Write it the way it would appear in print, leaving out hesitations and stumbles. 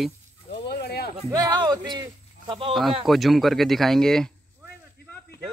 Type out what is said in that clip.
आपको जूम करके दिखाएंगे।